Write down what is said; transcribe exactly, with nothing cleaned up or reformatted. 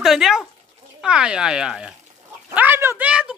Entendeu? Ai, ai, ai. Ai, meu dedo!